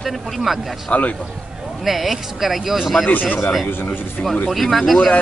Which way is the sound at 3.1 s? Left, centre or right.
Left.